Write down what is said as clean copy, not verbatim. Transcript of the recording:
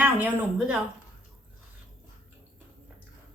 าวเหนียวนุ่มคือเก่า